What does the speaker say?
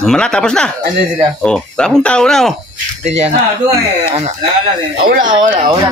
Mana, tapos na. Ano sila? Oh, tapong tao na oh. Diyan. Ana. Wala, wala, wala.